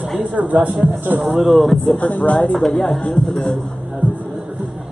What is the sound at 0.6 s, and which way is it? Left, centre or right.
Speech, right.